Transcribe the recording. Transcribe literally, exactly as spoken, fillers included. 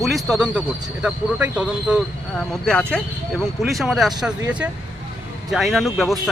Police তদন্ত করছে, এটা পুরোটাই তদন্তর মধ্যে আছে এবং পুলিশ আমাদের আশ্বাস দিয়েছে যে আইনানুগ ব্যবস্থা।